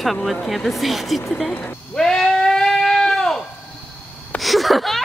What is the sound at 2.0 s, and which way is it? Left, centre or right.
Goat, centre.